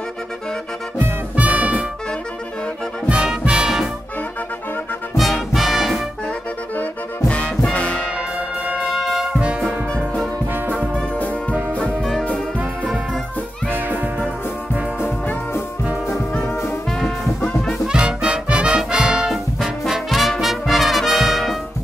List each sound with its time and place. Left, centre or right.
1.3 s music: right
3.1 s music: centre
5.1 s music: centre
7.2 s music: left
8.8 s brass instrument: centre
9.2 s brass instrument: centre
11.9 s music: centre
13.7 s music: right
16.6 s music: centre
17.8 s music: centre